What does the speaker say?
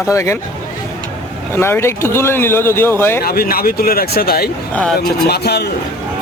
মাথা দেখেন, নাভিটা একটু তুলে নিল যদিও ভয়ে। নাভি তুলে রাখছে তাই। আচ্ছা। মাথার।